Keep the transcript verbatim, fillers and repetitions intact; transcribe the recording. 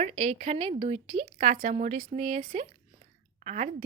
এইখানে দুইটি কাঁচামরিচ নিয়েছে আর।